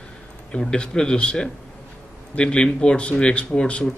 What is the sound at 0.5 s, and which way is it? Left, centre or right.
A man's voice, centre.